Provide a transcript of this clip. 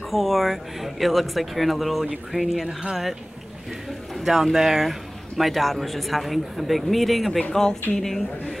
Decor. It looks like you're in a little Ukrainian hut. Down there, my dad was just having a big meeting, a big golf meeting.